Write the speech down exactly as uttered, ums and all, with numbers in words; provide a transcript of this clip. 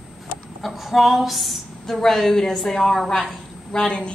across the road as they are right, right in.